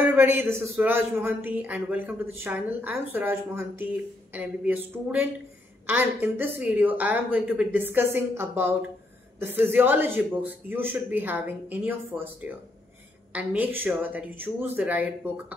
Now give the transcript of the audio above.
Everybody, this is Suraj Mohanty and welcome to the channel. I am Suraj Mohanty, an MBBS student, and in this video I am going to be discussing about the physiology books you should be having in your first year, and make sure that you choose the right book.